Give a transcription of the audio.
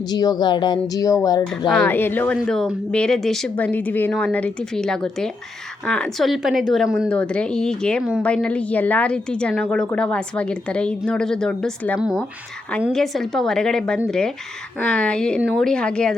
Jio garden, Jio world. ಎಲ್ಲೋ ಒಂದು ಬೇರೆ ದೇಶಕ್ಕೆ ಬಂದಿದ್ದೀವೇನೋ ಅನ್ನೋ ರೀತಿ ಫೀಲ್ ಆಗುತ್ತೆ. ಸ್ವಲ್ಪನೇ ದೂರ ಮುಂದೋದರೆ ಹೀಗೆ ಮುಂಬೈನಲ್ಲಿ ಎಲ್ಲ ರೀತಿ ಜನಗಳು ಕೂಡ ವಾಸವಾಗಿರ್ತಾರೆ. ಇದು ನೋಡಿದ್ರೆ ದೊಡ್ಡ ಸ್ಲಮ್ಮು. ಹಂಗೆ ಸ್ವಲ್ಪ ಹೊರಗಡೆ ಬಂದರೆ ನೋಡಿ ಹಾಗೆ.